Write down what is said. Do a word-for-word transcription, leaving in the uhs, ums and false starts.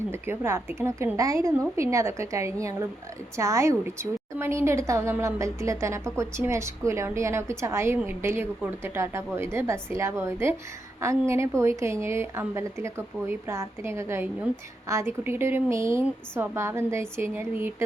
എന്തൊക്കെയോ പ്രാർത്ഥിക്കണമൊക്കെ ഉണ്ടായിരുന്നു. പിന്നെ അതൊക്കെ കഴിഞ്ഞ് ഞങ്ങൾ ചായ കുടിച്ചു. പത്ത് മണീന്റെ അടുത്താവും നമ്മൾ അമ്പലത്തിലെത്താൻ. അപ്പോൾ കൊച്ചിന് വിശക്കൂല, അതുകൊണ്ട് ഞാൻ അവൾക്ക് ചായയും ഇഡ്ഡലിയൊക്കെ കൊടുത്തിട്ടാട്ടോ പോയത്. ബസ്സിലാണ് പോയത്. അങ്ങനെ പോയി കഴിഞ്ഞ് അമ്പലത്തിലൊക്കെ പോയി പ്രാർത്ഥനയൊക്കെ കഴിഞ്ഞു. ആദ്യക്കുട്ടിയുടെ ഒരു മെയിൻ സ്വഭാവം എന്താ വെച്ച് കഴിഞ്ഞാൽ വീട്ടിൽ.